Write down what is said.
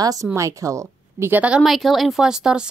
Michael. Dikatakan Michael, investor.